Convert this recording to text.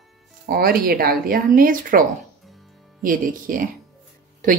और ये डाल दिया हमने स्ट्रॉ, ये देखिए। तो।